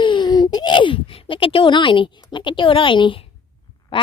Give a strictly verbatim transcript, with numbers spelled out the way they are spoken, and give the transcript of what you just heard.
มันกระจู้น้อยนี่มันกระจู้น้อยนี่